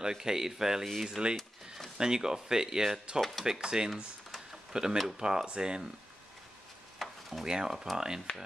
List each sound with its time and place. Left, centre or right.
0.0 s speech: centre
3.2 s speech: centre
3.4 s speech: right
7.0 s a sound: centre
7.4 s speech: right
7.7 s speech: centre
8.3 s speech: left